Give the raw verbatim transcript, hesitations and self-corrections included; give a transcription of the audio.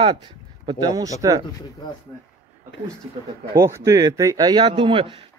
Потому О, что... Тут прекрасная акустика такая. Ох ты, это, а я думаю,